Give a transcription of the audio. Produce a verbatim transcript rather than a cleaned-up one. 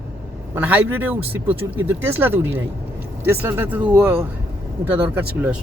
মানে হাইব্রিডে উঠছি প্রচুর, কিন্তু টেসলাতে উঠি নাই। টেসলাটাতে তো উঠা দরকার ছিল আসলে।